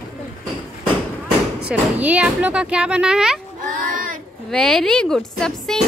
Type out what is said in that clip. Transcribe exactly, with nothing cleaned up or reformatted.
चलो ये आप लोग का क्या बना है? Very good. सबसे।